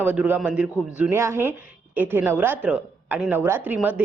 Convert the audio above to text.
नवदुर्गा मंदिर खूप जुने आहे. येथे नवरात्र आणि नवरात्रीमध्ये.